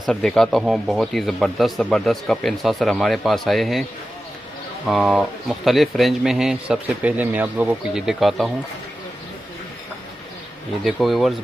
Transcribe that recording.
Sir दिखाता हूँ, बहुत ही ज़बरदस्त ज़बरदस्त cup and saucer हमारे पास आए हैं, मुख्तलिफ़ रेंज में हैं। सबसे पहले मैं आप लोगों को ये दिखाता हूँ। ये देखो व्यूअर्स,